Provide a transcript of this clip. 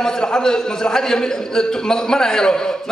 Maslaxad iyo mana helo.